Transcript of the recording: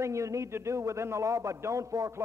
You need to do within the law, but don't foreclose.